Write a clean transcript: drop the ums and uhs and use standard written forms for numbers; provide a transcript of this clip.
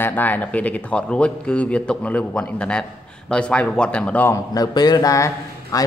ដែរនៅពេលដែលគេថតរួចគឺវាទុកនៅលើប្រព័ន្ធអ៊ីនធឺណិតដោយស្វ័យប្រវត្តិតែម្ដងនៅពេលដែល។